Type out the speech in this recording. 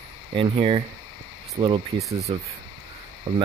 in here, just little pieces of